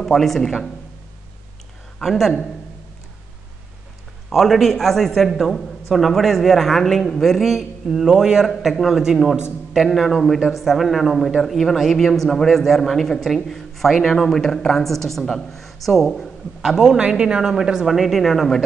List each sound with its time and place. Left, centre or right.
0.0 s a man's voice: centre
2.0 s speech: centre
4.3 s a man's voice: centre
8.5 s a man's voice: centre
16.6 s speech: centre